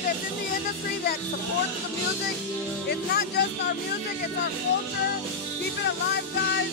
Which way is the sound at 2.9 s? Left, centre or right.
Left.